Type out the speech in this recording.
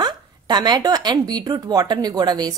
Tomato and beetroot వాటర్ని కూడా వేసి.